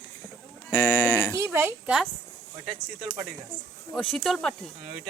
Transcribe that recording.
হ্যাঁ। কি ভাই গাছ? ওইটা শীতল পাটি গাছ। ও শীতল পাটি। ওইটা।